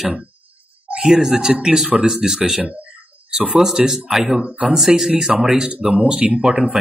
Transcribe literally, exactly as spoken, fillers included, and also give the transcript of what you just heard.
Here is the checklist for this discussion. So first is, I have concisely summarized the most important